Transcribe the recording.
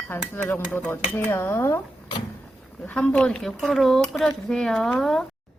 반 수저 정도 넣어주세요. 한번 이렇게 호로록 끓여주세요.